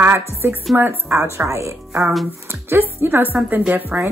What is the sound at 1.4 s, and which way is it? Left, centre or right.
Speech, right.